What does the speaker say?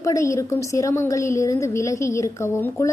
ஏற்பட இருக்கும் சிரமங்களிலிருந்து விலகி இருக்கவும்.